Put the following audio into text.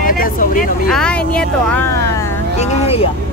Este es sobrino mío. Ah, es nieto, ah. ¿Quién es ella?